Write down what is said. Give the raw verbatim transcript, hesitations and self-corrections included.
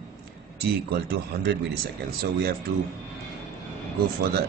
T equal to one hundred milliseconds. So we have to go for the